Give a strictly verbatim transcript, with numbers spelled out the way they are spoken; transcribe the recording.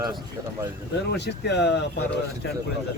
दरवर्षीच त्या पार स्टँडपर्यंत.